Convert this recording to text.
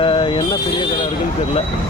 என்ன பெரிய கடை இருக்குன்னு தெரில.